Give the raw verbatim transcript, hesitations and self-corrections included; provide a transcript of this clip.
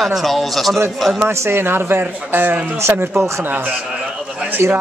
Trolls a Ond oedd, oedd Maes E yn arfer um, llenwi'r bwlch yna i.